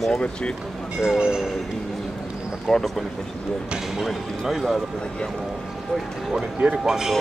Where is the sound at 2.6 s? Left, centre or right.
Centre.